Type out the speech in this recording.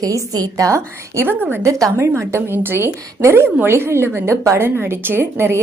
சீதா. இவங்க வந்து தமிழ் மட்டுமின்றி நிறைய மொழிகளில் வந்து படம் நடித்து நிறைய